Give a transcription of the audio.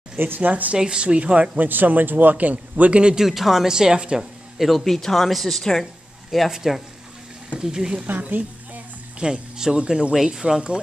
It's not safe, sweetheart, when someone's walking. We're going to do Thomas after. It'll be Thomas's turn after. Did you hear Poppy? Yes. Okay, so we're going to wait for Uncle.